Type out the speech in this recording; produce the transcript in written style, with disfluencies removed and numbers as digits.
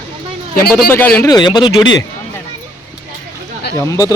80 ರೂಪಾಯಿ ಕಾಳು ಏನ್ರಿ? 80 ಜೋಡಿ 80.